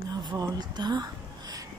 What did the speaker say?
Μια βόλτα.